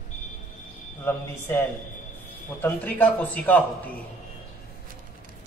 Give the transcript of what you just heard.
लंबी सेल वो तंत्रिका कोशिका होती है।